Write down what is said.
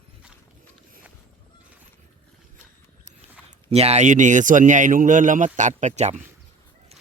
หญ้าอยู่นี่ก็ส่วนใหญ่ลุงเลินลาวมาตัดประจำ